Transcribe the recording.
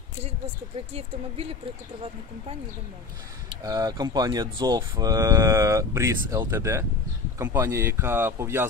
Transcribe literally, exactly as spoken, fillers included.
Скажіть, будь ласка, про які автомобілі, про яку приватну компанію йде мова? Е, Компанія Дзов Бріз Л Т Д, компанія, яка пов'язана.